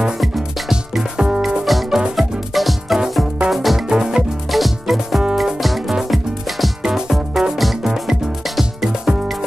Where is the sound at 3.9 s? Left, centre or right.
Centre.